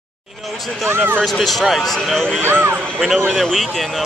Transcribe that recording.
You know, we just didn't throw enough first pitch strikes. You know, we know where they're weak, and